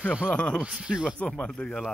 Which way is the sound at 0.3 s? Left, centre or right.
Left.